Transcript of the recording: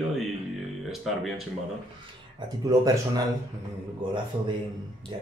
Y estar bien sin balón. A título personal, el golazo de